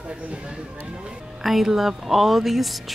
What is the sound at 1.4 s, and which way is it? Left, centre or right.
A woman's voice, centre.